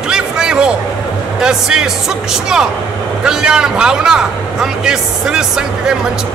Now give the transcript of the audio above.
तकलीफ नहीं हो, ऐसी सूक्ष्म कल्याण भावना हम इस श्री संघ के मंच।